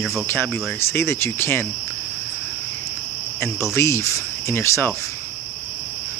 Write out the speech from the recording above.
Your vocabulary. Say that you can and believe in yourself.